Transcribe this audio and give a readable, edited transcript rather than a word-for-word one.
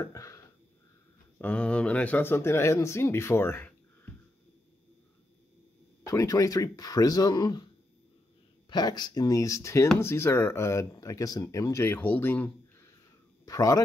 And I saw something I hadn't seen before. 2023 Prizm packs in these tins. These are, I guess, an MJ Holding product.